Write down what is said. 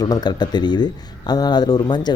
கரெக்டாக தெரியுது. அதனால் அதில் ஒரு மஞ்சள்.